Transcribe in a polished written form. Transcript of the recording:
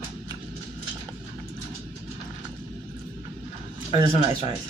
Those are some nice rice.